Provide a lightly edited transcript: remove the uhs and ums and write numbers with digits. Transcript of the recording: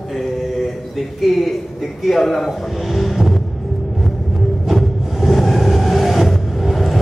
¿De qué hablamos cuando?